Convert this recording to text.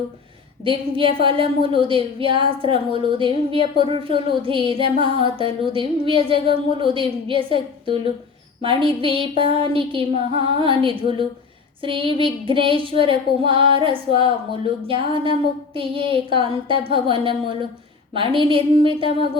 దివ్య ఫలములు దివ్యాస్త్రములు దివ్య పురుషులు ధీరమాతలు దివ్య జగములు దివ్య శక్తులు మణిద్వీపానికి మహానిధులు. శ్రీ విఘ్నేశ్వర కుమార స్వాములు జ్ఞానముక్తి ఏకాంత భవనములు మణి నిర్మితమగు.